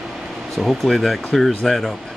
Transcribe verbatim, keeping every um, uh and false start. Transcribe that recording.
So hopefully that clears that up.